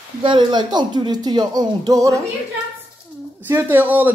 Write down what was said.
You got it like, don't do this to your own daughter. See if they're all.